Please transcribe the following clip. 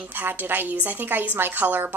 Pad did I use? I think I used my